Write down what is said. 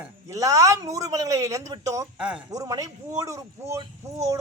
எல்லாம் 100 மனைகளை இழந்து விட்டோம். ஒரு மனை பூவோடு ஒரு பூவோடு.